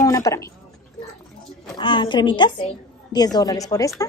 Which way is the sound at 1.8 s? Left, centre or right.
Centre.